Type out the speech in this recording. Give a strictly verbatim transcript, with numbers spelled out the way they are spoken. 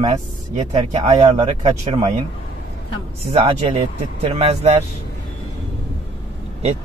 Yeter ki ayarları kaçırmayın. Tamam. Size acele ettirtmezler.